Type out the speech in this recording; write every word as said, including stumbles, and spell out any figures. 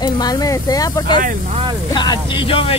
El mal me desea porque... Ah, el mal. Así yo me